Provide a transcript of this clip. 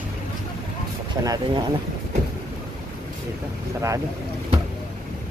Buksan natin yung ano. Dito, sarado.